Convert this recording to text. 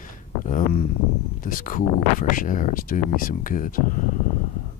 This cool, fresh air is doing me some good.